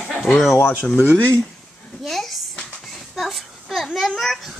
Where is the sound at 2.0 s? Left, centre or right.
Centre.